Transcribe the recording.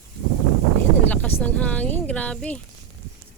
Ayan, ang lakas ng hangin. Grabe.